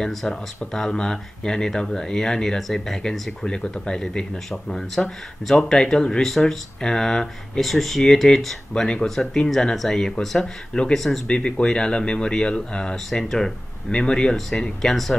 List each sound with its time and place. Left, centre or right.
0.1 s speech: centre
11.2 s speech: centre
12.9 s speech: centre